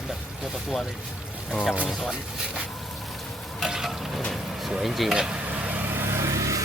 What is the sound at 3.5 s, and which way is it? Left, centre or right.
Frying, centre.